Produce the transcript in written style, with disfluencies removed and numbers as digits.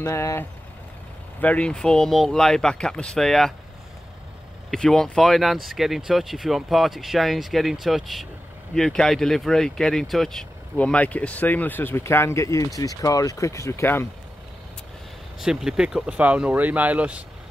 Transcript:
There, very informal, laid back atmosphere. If you want finance, get in touch. If you want part exchange, get in touch. UK delivery, get in touch. We'll make it as seamless as we can, get you into this car as quick as we can. Simply pick up the phone or email us.